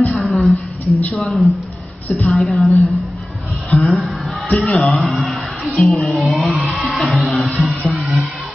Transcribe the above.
ทางมาถึงช่วงสุดท้ายกันแล้วนะคะ ฮะจริงเหรอ จริง โอ้โหเวลาสั้นๆนะ